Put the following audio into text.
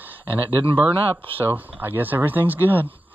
And it didn't burn up, so I guess everything's good.